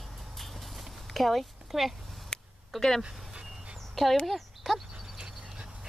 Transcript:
Kelly, come here. Go get him. Kelly, over here. Come.